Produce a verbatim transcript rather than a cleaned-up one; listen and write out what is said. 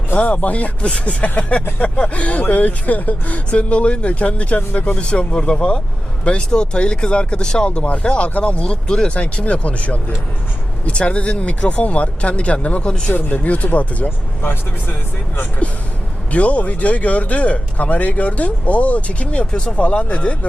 Ha, manyak mısın sen? Senin olayın ne? Kendi kendine konuşuyorsun burada falan. Ben işte o Taylı kız arkadaşı aldım arkaya. Arkadan vurup duruyor. Sen kimle konuşuyorsun diye. İçeride dedim mikrofon var. Kendi kendime konuşuyorum dedim. YouTube'a atacağım. Başta bir söyleseydin hakikaten. Yo, videoyu gördü. Kamerayı gördü. O çekim mi yapıyorsun falan dedi.